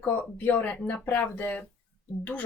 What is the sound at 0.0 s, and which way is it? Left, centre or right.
Speech, left.